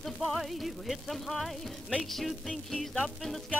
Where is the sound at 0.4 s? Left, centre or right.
Centre.